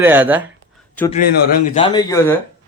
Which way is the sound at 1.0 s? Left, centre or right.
Centre.